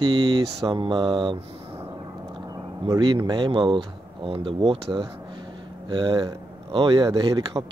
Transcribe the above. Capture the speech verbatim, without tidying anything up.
See some uh, marine mammal on the water. Uh, oh yeah, the helicopter.